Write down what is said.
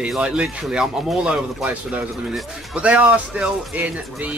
Like, literally, I'm all over the place with those at the minute. But they are still in the